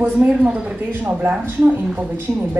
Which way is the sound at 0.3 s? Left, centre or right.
Right.